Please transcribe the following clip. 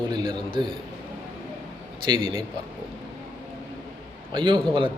நூலிலிருந்து செய்தியினை பார்ப்போம். அயோகவன.